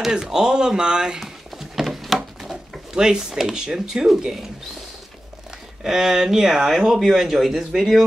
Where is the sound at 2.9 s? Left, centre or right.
Centre.